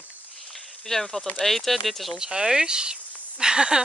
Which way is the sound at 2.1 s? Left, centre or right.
Centre.